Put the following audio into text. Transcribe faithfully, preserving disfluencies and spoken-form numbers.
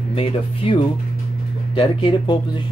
Made a few dedicated pole position.